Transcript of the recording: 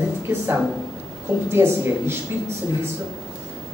Dedicação, competência e espírito de serviço.